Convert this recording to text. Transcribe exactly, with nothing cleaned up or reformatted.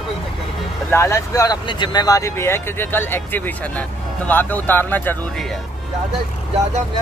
लालच भी और अपनी जिम्मेवारी भी है, क्योंकि कल एग्जीबिशन है तो वहाँ पे उतारना जरूरी है। ज्यादा ज्यादा।